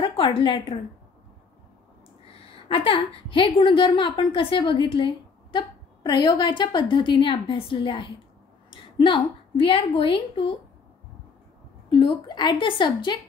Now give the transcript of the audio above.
Quadrilateral. आता हे गुणधर्म आपण कसे बघितले, तर प्रयोगाच्या पद्धतीने अभ्यासलेले आहेत. Now we are going to look at the subject.